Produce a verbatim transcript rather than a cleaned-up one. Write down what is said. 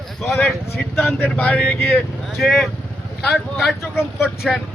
দলের সিদ্ধান্তের বাইরে গিয়ে যে কার্যক্রম করছেন।